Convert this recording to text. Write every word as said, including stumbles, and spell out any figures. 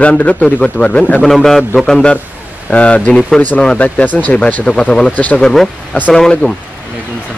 ব্র্যান্ডেরও তৈরি করতে পারবেন। এখন আমরা দোকানদার যিনি পরিচালনার দায়িত্বে আছেন সেই ভাইয়ের সাথে কথা বলার চেষ্টা করব। আসসালামু আলাইকুম।